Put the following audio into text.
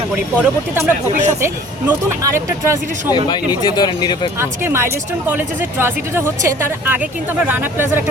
করি। পরবর্তীতে আমরা ভবিষ্যতে নতুন আরেকটা ট্র্যাজেডির সম্মুখীন হব। আজকে মাইলস্টোন কলেজে যে ট্র্যাজেডিটা হচ্ছে, তার আগে কিন্তু আমরা রানা প্লাজার একটা